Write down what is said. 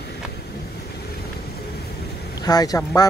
230.